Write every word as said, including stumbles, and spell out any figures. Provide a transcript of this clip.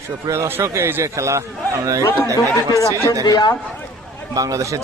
সুপ্রিয় দর্শক, এই যে খেলা আমরা একটু দেখাইতে পারছি, দেখেন, বাংলাদেশের।